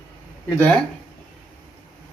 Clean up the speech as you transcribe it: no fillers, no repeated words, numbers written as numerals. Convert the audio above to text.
ಇದೆ.